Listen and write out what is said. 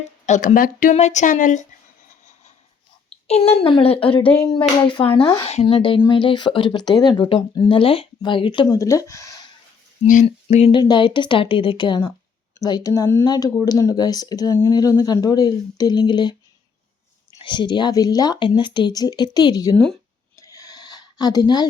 Welcome back to my channel. ഇന്ന് നമ്മൾ ഒരു day in my ലൈഫാണ്. ഇന്ന് day in my life ഒരു പ്രത്യേകത ഉണ്ട് കേട്ടോ. ഇന്നലെ വൈകിട്ട് മുതൽ ഞാൻ വീണ്ടും ഡയറ്റ് സ്റ്റാർട്ട് ചെയ്തേക്കുകയാണ്. വെയിറ്റ് നന്നായിട്ട് കൂടുന്നുണ്ട് ഗൈസ്. ഇത് എങ്ങനെയും ഒന്ന് കൺട്രോൾ ചെയ്തിട്ടില്ലെങ്കിൽ ശരിയാവില്ല എന്ന സ്റ്റേജിൽ എത്തിയിരിക്കുന്നു. അതിനാൽ.